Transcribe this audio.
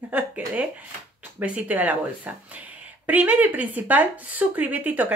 Quedé besito a la bolsa. Primero y principal, suscríbete y toca.